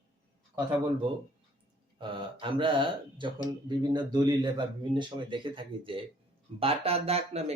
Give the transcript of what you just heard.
কথা বলবো। আমরা যখন বিভিন্ন দলিলে বা বিভিন্ন সময় দেখে থাকি যে বাটা দাগ নামে।